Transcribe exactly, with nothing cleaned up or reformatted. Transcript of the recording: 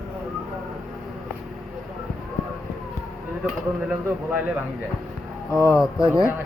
এই তো প্রথম দিলাম তো, বলাইলে ভাঙি যায়। ও, তাই না?